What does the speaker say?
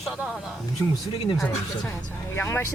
싸다 하나. 음식물 쓰레기 냄새 나 진짜. 괜찮아, 괜찮아. 양말.